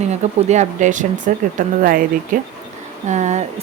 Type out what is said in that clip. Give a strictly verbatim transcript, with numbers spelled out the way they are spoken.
നിങ്ങൾക്ക് പുതിയ അപ്ഡേഷൻസ് കിട്ടുന്നതായിരിക്കും.